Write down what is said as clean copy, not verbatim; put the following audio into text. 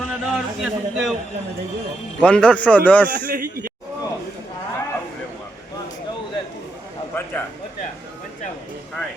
1510. 1510. 50. 50.